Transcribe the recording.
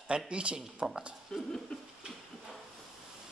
And eating from it.